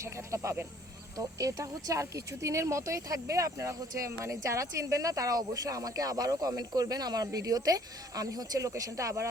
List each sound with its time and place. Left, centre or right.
0.0 s snake: right
1.1 s speech: right